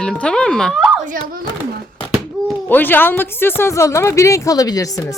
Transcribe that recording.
Tamam mı? Oje alalım mı? Oje almak istiyorsanız alın ama bir renk alabilirsiniz.